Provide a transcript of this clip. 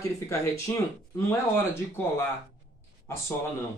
Que ele ficar retinho, não é hora de colar a sola não.